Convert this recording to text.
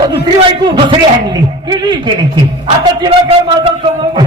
दुसरी बायको. दुसरी आणली. केली. केली केली. आता तिला काय माझा स्वभाव.